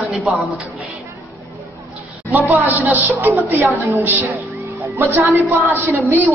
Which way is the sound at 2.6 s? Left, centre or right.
Right.